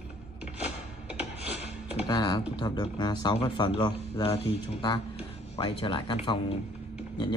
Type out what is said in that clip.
Chúng ta đã thu thập được 6 vật phẩm rồi. Giờ thì chúng ta quay trở lại căn phòng nhận.